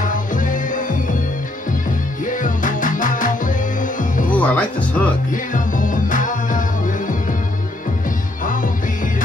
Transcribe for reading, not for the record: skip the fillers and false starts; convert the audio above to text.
Ooh, I like this hook.